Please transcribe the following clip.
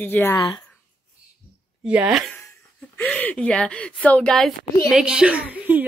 Yeah. Yeah. Yeah. So guys, make sure.